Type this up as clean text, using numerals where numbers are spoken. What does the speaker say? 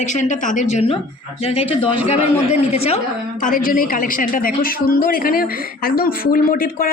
কালেকশানটা তাদের জন্য, যারা চাইছো 10 গ্রামের মধ্যে নিতে চাও তাদের জন্য এই কালেকশানটা দেখো। সুন্দর, এখানে একদম ফুল মোটিভ করা।